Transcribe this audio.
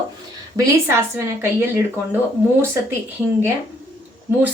ಬಿಳಿ ಸಾಸಿವೆನ ಕೈಯಲ್ಲಿ ಹಿಡ್ಕೊಂಡು 3 ಸತಿ ಹಿಂಗೆ 3.